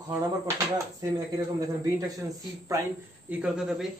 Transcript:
খ নম্বর প্রশ্নটা সেম একই রকম। দেখেন, B intersection C prime equal কত হবে?